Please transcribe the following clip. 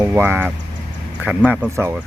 ว่า ขันมาตอนเช้าก็